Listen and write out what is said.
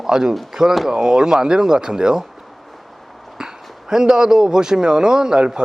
아주 교환한 지 얼마 안 되는 것 같은데요. 휀다도 보시면은 날파리.